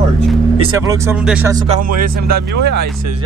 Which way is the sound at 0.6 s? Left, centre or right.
Centre.